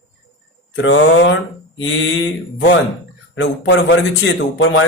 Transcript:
3 a1 અને ઉપર વર્ગ છે, તો ઉપર મારે.